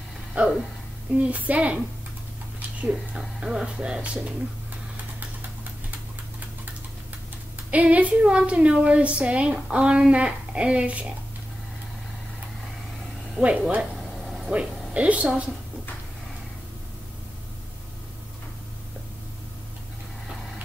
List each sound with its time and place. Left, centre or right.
0.3 s a woman's voice: right
2.9 s speech: centre
7.7 s a woman's voice: right
13.4 s a woman's voice: right
13.7 s a sound: centre
14.5 s speech: centre